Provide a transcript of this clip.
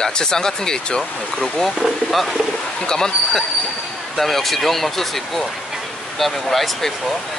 야채 쌈 같은 게 있죠. 그리고 아, 잠깐만. 그 다음에 역시 nước mắm 소스 있고, 그 다음에 이거 rice paper.